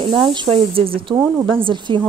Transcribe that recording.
مقلاي شوية زيت زيتون وبنزل فيهم.